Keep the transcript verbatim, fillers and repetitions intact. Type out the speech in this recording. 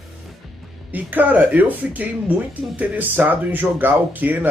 E, cara, eu fiquei muito interessado em jogar o Kena.